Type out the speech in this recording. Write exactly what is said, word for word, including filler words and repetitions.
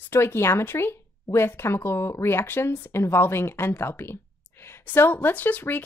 Stoichiometry with chemical reactions involving enthalpy. So let's just recap.